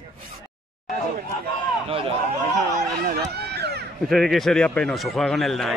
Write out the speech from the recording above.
Eso sí que sería penoso jugar con el Nike.